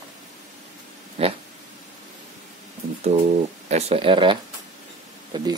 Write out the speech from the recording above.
Ya, untuk SWR ya. Tadi.